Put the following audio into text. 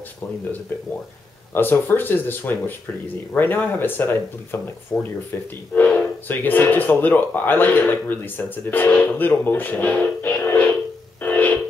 Explain those a bit more. So first is the swing, which is pretty easy. Right now I have it set, I believe, on like 40 or 50. So you can see just a little, I like it like really sensitive, so like a little motion.